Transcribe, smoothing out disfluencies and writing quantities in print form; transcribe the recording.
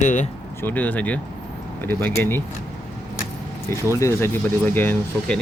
Solder saja pada bahagian ni. Saya solder saja pada bahagian soket.